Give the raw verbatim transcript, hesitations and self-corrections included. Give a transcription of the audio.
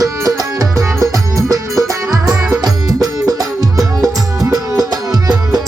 আহা।